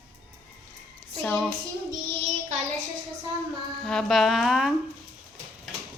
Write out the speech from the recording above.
So, Hindi, kala siya sasama. Habang